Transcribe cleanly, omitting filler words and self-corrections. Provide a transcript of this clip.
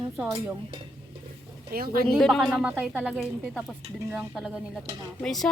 Sayang. Ayun, Hindi, baka namatay talaga yun, te, tapos dun lang talaga nila tinapon. May.